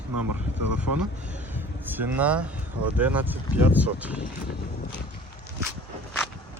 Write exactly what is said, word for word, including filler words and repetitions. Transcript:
Номер телефону. Ціна одинадцять тисяч п'ятсот.